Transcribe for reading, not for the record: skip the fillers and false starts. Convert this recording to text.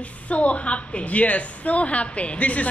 So happy. Yes. So happy. This is.